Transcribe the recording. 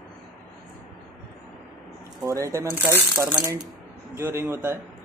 और 8 mm size permanent जो ring होता है।